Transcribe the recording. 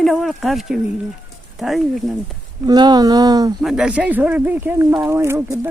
Ina wal qarchi wine. Tai Fernando. No, no. Ma da sei sore biken ma wa yo ke.